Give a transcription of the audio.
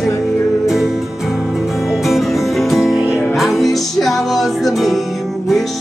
I wish I was the me you wish.